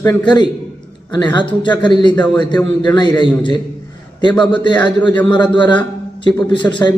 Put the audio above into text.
Suspend કરી અને હાથ ઊંચા કરી લીધા હોય તેવું જણાઈ રહ્યું છે. તે બાબતે આજરોજ અમારા દ્વારા ચીફ ઓફિસર સાહેબ.